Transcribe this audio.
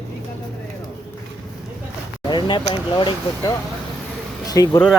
ಎರಡನೇ ಪಾಯಿಂಟ್ ಲೋಡಿಗೆ ಬಿಟ್ಟು ಶ್ರೀ ಗುರು.